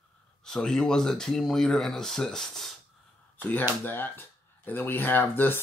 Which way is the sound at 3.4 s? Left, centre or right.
Left.